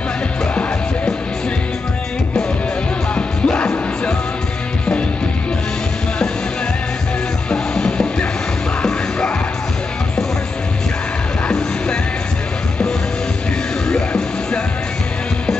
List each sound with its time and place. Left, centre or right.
3.2 s music: centre
7.4 s music: centre
13.8 s music: centre